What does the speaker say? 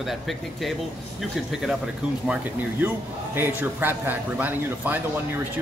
That picnic table, you can pick it up at a Kuhn's Market near you. Hey, it's your Pratt Pack reminding you to find the one nearest you.